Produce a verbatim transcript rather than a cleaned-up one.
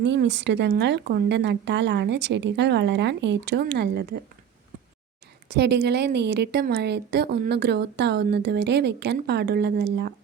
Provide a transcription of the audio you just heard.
എന്നീ മിശ്രിതങ്ങൾ കൊണ്ട് നട്ടാലാണ് ചെടികൾ വളരാൻ ഏറ്റവും നല്ലത്. ചെടികളെ നേരിട്ട് മഴയത്ത് ഒന്ന് ഗ്രോത്ത് ആവുന്നത് വരെ വെക്കാൻ പാടുള്ളതല്ല.